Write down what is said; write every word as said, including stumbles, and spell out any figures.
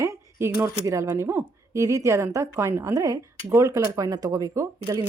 ಈಗ ನೋಡ್ತಿದ್ದೀರಲ್ವ ನೀವು, ಈ ರೀತಿಯಾದಂಥ ಕಾಯಿನ್ ಅಂದರೆ ಗೋಲ್ಡ್ ಕಲರ್ ಕಾಯಿನ್ನ ತೊಗೋಬೇಕು. ಇದರಲ್ಲಿ.